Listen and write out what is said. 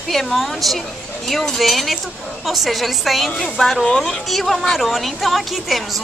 Piemonte e o Vêneto, ou seja, ele está entre o Barolo e o Amarone. Então aqui temos